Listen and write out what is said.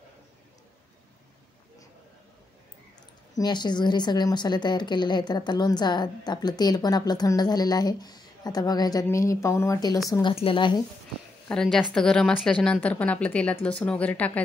मी असेच घरी सगळे मसाले तयार केलेले आहेत. तर आता लोणचा आपलं तेल पण आपलं थंड झालेलं आहे. आता बघा ह्याच्यात मी ही पाऊण वाटी लसूण घातलेला आहे, कारण जास्त गरम असल्याच्या नंतर पण आपल्या तेलात लसूण वगैरे टाकायचं.